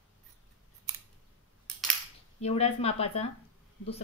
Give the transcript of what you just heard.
एवढ्याच मापाचा दुसरा.